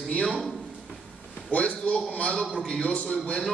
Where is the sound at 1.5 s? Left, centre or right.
Left.